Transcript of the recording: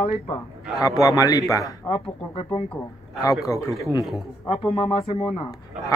Amalipa. Apu Amalipa. Apu Qullqipunku. Apu Qullqipunku. Apu Mama Simona.